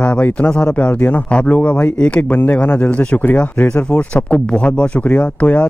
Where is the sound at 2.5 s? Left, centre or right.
Left.